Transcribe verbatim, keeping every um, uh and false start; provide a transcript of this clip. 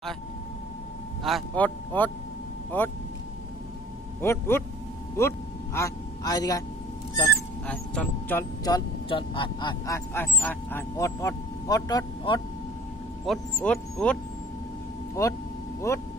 আয় আয়, ওঠ ওঠ ওঠ ওঠ উঠ উঠ, আয় আয় এদিকে আয়, চল আয়, চল চল চল চল, আয় আয় আয় আয় আয় আয়, ওঠ ওঠ ওঠ ওঠ ওঠ ওঠ ওঠ ওঠ ওঠ ওঠ।